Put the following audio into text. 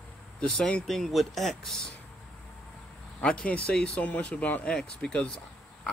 The same thing with X. I can't say so much about X because